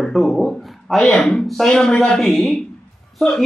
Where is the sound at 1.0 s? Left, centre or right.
Centre.